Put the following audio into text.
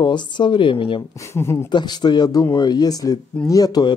Рост со временем. Так что я думаю, если нету.